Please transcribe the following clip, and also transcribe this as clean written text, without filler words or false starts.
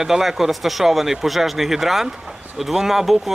Недалеко розташований пожежний гідрант. Двома буквами.